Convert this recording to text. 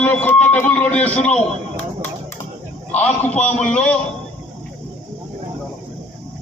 కొత్త double road చేస్తున్నాం. ఆకుపాముల్లో.